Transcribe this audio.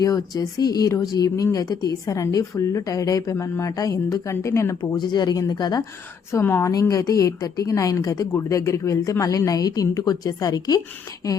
వచ్చేసి ఈరోజు ఈవినింగ్ అయితే తీసారండి. Full tired అయిపోయామన్నమాట. ఎందుకంటే నిన్న పూజ జరిగింది కదా. సో మార్నింగ్ అయితే 8:30కి 9కి అయితే గుడి దగ్గరికి వెళ్తే మళ్ళీ నైట్ ఇంటికి వచ్చేసరికి